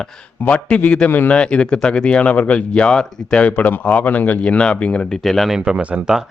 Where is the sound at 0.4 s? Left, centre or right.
Centre.